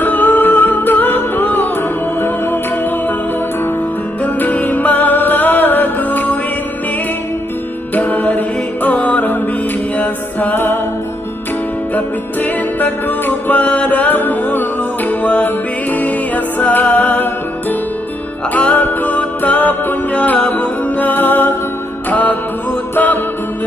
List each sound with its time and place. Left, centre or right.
0.0 s music: left
4.2 s music: left
7.9 s music: left
11.9 s music: left